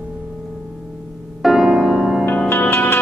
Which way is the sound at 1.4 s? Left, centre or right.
Centre.